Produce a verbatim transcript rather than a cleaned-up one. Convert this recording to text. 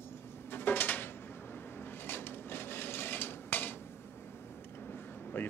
Are you